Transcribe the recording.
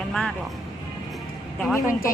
กันมากหรอก แต่ว่าตรง